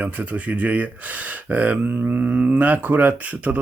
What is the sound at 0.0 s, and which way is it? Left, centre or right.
Speech, right.